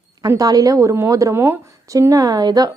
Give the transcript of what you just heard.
அந்த தாலியில் ஒரு மோதிரமோ சின்ன ஏதோ.